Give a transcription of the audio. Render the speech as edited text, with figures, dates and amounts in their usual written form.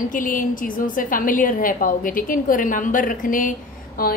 के लिए इन चीज़ों से फैमिलियर रह पाओगे, ठीक है। इनको रिमेंबर रखने,